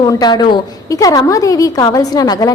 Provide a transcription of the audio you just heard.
ఉంటాడు. ఇక రమాదేవి కావలసిన నగల.